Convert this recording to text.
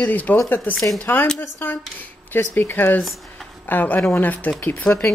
Do these both at the same time this time, just because I don't want to have to keep flipping.